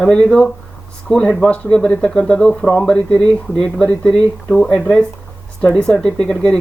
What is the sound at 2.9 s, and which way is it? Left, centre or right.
Speech, centre.